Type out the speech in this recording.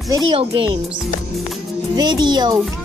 Video games. Video.